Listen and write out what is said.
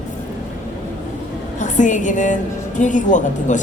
학생에게는 필기구와 같은 것이.